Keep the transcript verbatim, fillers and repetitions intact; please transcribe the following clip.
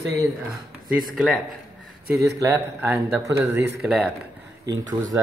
See uh, this clip, see this clip, and put this clip into the.